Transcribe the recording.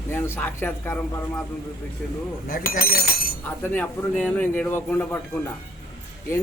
నేను సాక్షాత్కారం పరమాత్మ చూపించిండు అతని. అప్పుడు నేను ఇంక ఎడవకుండా పట్టుకున్నా. ఏం.